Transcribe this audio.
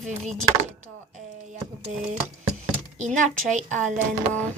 Wy widzicie to jakby inaczej, ale no.